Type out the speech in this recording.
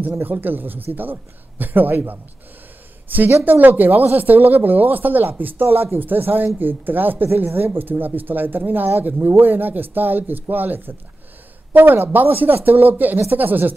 Funciona mejor que el resucitador, pero ahí vamos. Siguiente bloque, vamos a este bloque porque luego está el de la pistola, que ustedes saben que cada especialización pues tiene una pistola determinada, que es muy buena, que es tal, que es cual, etcétera. Pues bueno, vamos a ir a este bloque, en este caso es